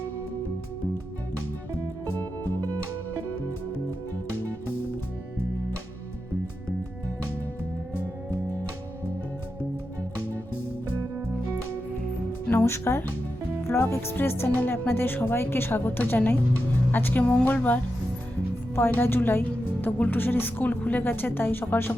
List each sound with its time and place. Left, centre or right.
12.6 s a woman's voice: left
18.8 s a woman's voice: left